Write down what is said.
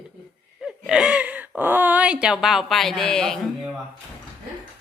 โอ้ย เจ้าบ่าวป้ายแดง ไงวะ